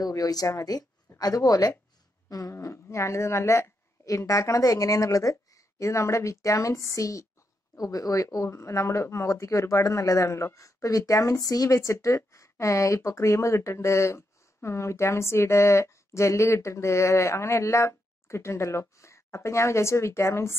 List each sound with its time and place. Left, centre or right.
0.0 s speech: left
2.2 s a sound: left
2.5 s speech: left